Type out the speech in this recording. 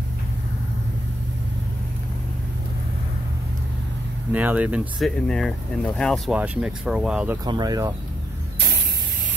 Now they've been sitting there in the house wash mix for a while. They'll come right off.